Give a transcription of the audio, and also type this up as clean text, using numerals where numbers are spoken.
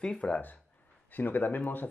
Cifras, sino que también vamos a